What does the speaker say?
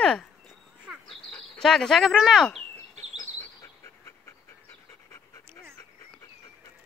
Joga, joga pro Mel.